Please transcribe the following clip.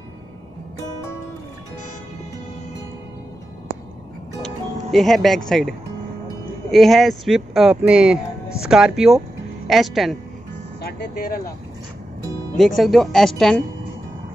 ये है back side, ये है स्विफ्ट अपने स्कॉर्पियो S10। 13.5 lakh. देख सकते हो S10।